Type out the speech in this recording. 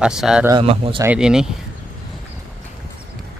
Pasar Mahmud Said ini.